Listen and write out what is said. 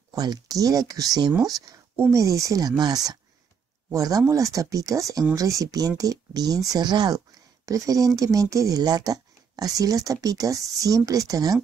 Cualquiera que usemos humedece la masa. Guardamos las tapitas en un recipiente bien cerrado, preferentemente de lata, así las tapitas siempre estarán.